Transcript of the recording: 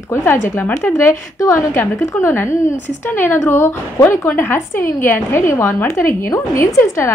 ಕಿತ್ಕೊಳ್ತಾ ಜಗಳ ಮಾಡ್ತಾ ಇದ್ರೆ ತುವಾನು ಕ್ಯಾಮ್ರಾ ಕಿತ್ಕೊಂಡು ನನ್ನ ಸಿಸ್ಟರ್ನ ಏನಾದರೂ ಕೋಳಿಕೊಂಡೆ ಹಾಸ್ತೆ ನಿನಗೆ ಅಂತ ಹೇಳಿ ವಾರ್ನ್ ಮಾಡ್ತಾರೆ. ಏನು ನಿನ್ನ ಸಿಸ್ಟರ್?